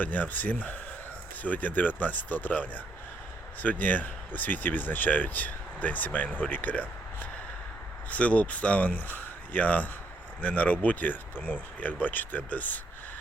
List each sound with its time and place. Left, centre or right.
0.0 s speech: left